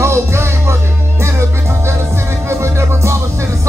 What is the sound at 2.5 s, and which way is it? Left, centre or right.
Music, right.